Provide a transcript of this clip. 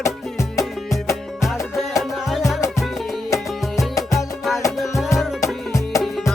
ফিরি। আসবে না আর ফিরি, আসবে না আর ফিরি।